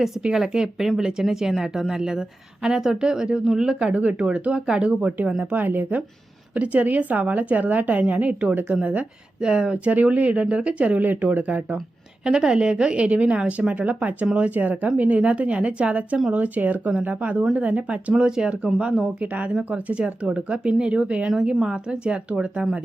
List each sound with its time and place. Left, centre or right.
0.2 s speech: centre
12.2 s speech: centre